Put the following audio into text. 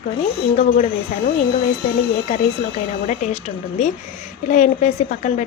ఇంగువ కూడా వేసాను. ఇంగువ వేస్తేనే ఏ కర్రీస్లోకైనా కూడా టేస్ట్ ఉంటుంది. ఇలా ఎనిపేసి పక్కన.